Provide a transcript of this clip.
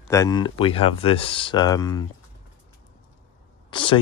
Then we have this